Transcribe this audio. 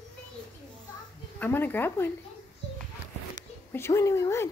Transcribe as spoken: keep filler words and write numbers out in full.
I'm gonna grab one. Which one do we want?